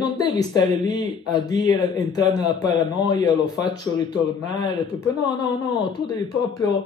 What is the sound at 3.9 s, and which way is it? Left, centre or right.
Speech, right.